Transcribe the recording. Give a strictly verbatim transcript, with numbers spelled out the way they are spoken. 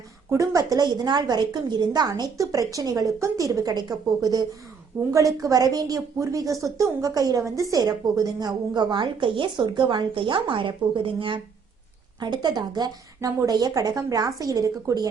குடும்பத்துல இதுநாள் வரைக்கும் இருந்த அனைத்து பிரச்சனைகளுக்கும் தீர்வு கிடைக்க போகுது. உங்களுக்கு வரவேண்டிய பூர்வீக சொத்து உங்க கையில வந்து சேரப்போகுதுங்க. உங்க வாழ்க்கையே சொர்க்க வாழ்க்கையா மாறப்போகுதுங்க. அடுத்ததாக நம்முடைய கடகம் ராசியில் இருக்கக்கூடிய